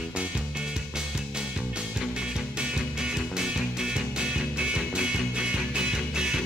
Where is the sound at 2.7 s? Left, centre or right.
Centre.